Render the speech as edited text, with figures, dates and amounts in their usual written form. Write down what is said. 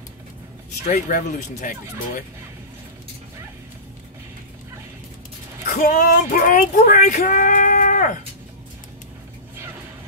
Straight revolution tactics, boy. Combo breaker!